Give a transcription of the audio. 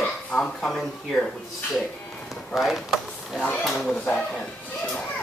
I'm coming here with the stick, right? And I'm coming with a backhand.